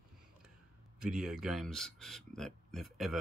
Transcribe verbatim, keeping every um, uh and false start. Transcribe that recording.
video games that they've ever.